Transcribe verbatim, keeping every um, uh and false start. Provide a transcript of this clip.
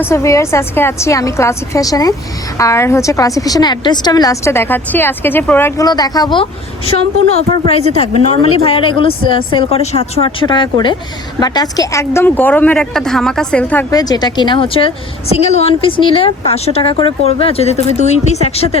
So viewers, আজকে আছি আমি ক্লাসিক ফ্যাশনে, আর হচ্ছে ক্লাসিক ফ্যাশনের অ্যাড্রেসটা আমি লাস্টে দেখাচ্ছি। আজকে যে প্রোডাক্টগুলো দেখাবো সম্পূর্ণ অফার প্রাইসে থাকবে। নর্মালি ভাইয়ারা এগুলো সেল করে সাতশো আটশো টাকা করে, বাট আজকে একদম গরমের একটা ধামাকা সেল থাকবে, যেটা কিনা হচ্ছে single one piece নিলে পাঁচশো টাকা করে পড়বে, আর যদি তুমি দুই পিস একসাথে।